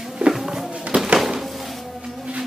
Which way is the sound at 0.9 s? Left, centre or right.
Right.